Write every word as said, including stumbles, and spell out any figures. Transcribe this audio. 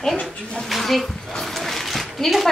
Ин? Nilofer.